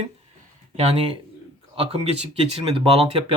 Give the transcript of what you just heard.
Yani akım geçip geçirmedi. Bağlantı yap.